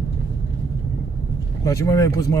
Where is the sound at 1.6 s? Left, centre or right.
Centre.